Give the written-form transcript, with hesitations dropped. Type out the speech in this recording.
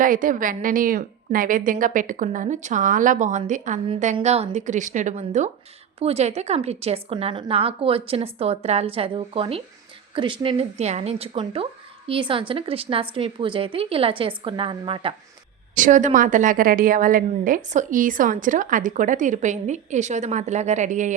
అయితే వెన్నని నైవేద్యంగా పెట్టుకున్నాను. చాలా బాగుంది, అందంగా ఉంది కృష్ణుడి ముందు. పూజ అయితే కంప్లీట్ చేసుకున్నాను. నాకు వచ్చిన స్తోత్రాలు చదువుకొని కృష్ణుడిని ధ్యానించుకుంటూ ఈ సంవత్సరం కృష్ణాష్టమి పూజ అయితే ఇలా చేసుకున్నాను అనమాట. యశోదమాతలాగా రెడీ అవ్వాలని ఉండే, సో ఈ సంవత్సరం అది కూడా తీరిపోయింది. యశోదమాతలాగా రెడీ అయ్యా.